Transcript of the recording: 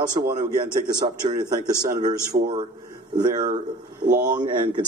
I also want to again take this opportunity to thank the senators for their long and